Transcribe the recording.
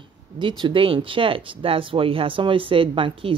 Did today in church. That's what you have. Somebody said Banky.